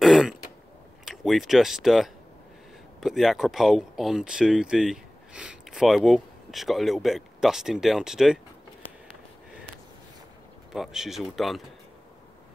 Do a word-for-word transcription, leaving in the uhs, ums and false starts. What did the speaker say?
We've just uh, put the Acropol onto the firewall. Just got a little bit of dusting down to do, but she's all done.